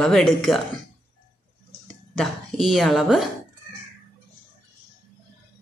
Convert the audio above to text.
അളവ് എടുക്കുക. ദാ ഈ അളവ്.